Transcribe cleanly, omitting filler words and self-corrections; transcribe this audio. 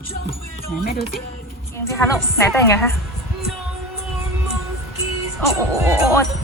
ไหนแม่ดูสิ เองสิคะลูกไหนแต่งไงคะ โอ้โอ้โอ้โอ้โอ้